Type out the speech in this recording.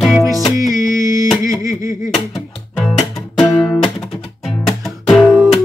vivre ici.